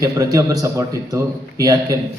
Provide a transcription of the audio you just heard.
ಪ್ರತಿಯೊಬ್ಬರು ಸಪೋರ್ಟ್ ಇತ್ತು. PRK.